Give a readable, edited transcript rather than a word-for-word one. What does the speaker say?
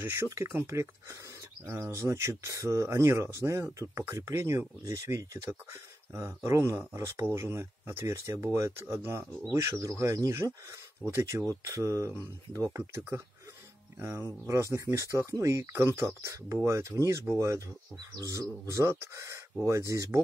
Щетки комплект. Значит, они разные. Тут по креплению, здесь видите, так ровно расположены отверстия. Бывает одна выше, другая ниже. Вот эти вот два пыптика в разных местах. Ну и контакт. Бывает вниз, бывает взад, бывает здесь бок.